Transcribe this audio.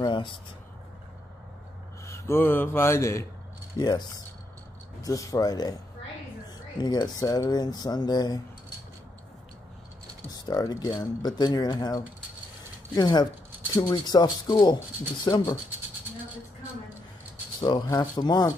Rest. Go Friday. Yes. This Friday. Fridays are great. You got Saturday and Sunday. Start again, but then you're gonna have 2 weeks off school in December. Yeah, it's coming. So half the month.